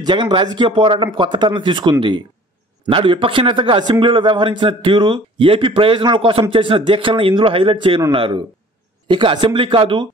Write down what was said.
జగన్ రాజకీయ పోరాటం కొత్త టర్న్ తీసుకుంది. నాడు విపక్ష నేతగా అసెంబ్లీలో వ్యవహరించిన తీరు, ఏపీ ప్రయోజనాల కోసం చేసిన దీక్షలను ఇందులో హైలైట్ చేయనున్నారు. ఇక అసెంబ్లీ కాదు,